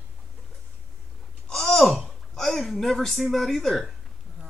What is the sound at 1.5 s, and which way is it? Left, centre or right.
A woman's voice, centre.